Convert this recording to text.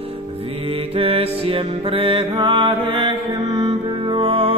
Vite siempre dar ejemplo.